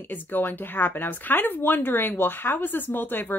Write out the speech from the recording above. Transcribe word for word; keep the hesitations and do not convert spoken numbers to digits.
Is going to happen. I was kind of wondering, well, how is this multiverse